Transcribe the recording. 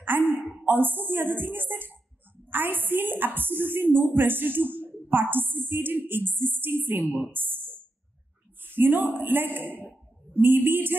And also the other thing is that I feel absolutely no pressure to participate in existing frameworks. You know, like maybe it